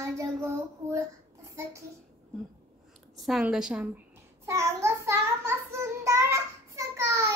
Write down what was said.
माझ गोकुळ सखी. सांग श्याम. सांग श्याम सुंदर. सकाळ.